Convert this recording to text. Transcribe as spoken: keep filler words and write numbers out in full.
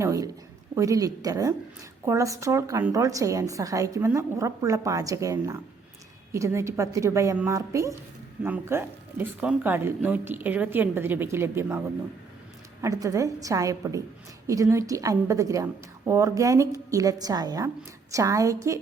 Oil ഒരു litre, cholesterol control ചെയ്യാൻ സഹായിക്കുമെന്ന് ഉറപ്പുള്ള പാചക എണ്ണ, ഇരുന്നൂറ്റി പത്ത് രൂപ M R P, നമുക്ക് ഡിസ്കൗണ്ട് കാർഡിൽ നൂറ്റി എഴുപത്തി ഒൻപത് രൂപയ്ക്ക് ലഭ്യമാകുന്നു. അടുത്തത് ചായപ്പൊടി, ഇരുന്നൂറ്റി അൻപത് ഗ്രാം, ഓർഗാനിക് ഇലച്ചായ, ചായയ്ക്ക്.